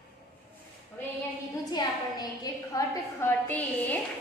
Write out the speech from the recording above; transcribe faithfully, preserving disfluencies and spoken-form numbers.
હવે અહીંયા કીધું છે આપણને કે ખટખટે.